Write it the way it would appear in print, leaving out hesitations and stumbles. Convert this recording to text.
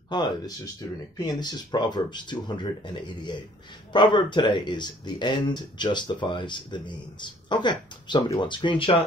Hi, this is Tutor Nick P, and this is Proverbs 288. Proverb today is, the end justifies the means. Okay, if somebody wants a screenshot,